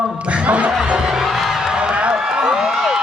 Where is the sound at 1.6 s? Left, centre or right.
Centre.